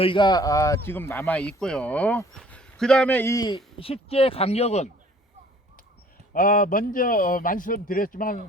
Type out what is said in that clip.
저희가 지금 남아 있고요. 그 다음에 이 식재 간격은 먼저 말씀드렸지만.